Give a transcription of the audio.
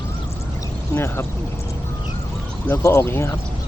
เนี่ยครับ แล้วก็ออกอย่างนี้ครับ